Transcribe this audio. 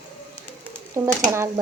ತುಂಬ ಚೆನ್ನಾಗಿ.